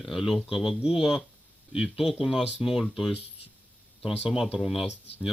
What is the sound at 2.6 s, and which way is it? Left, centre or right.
Speech, centre.